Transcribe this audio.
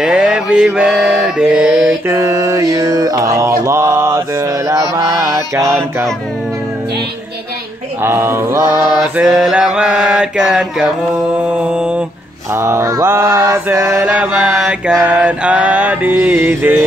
Happy birthday to you. Allah selamatkan kamu. Allah selamatkan kamu. Allah selamatkan adik.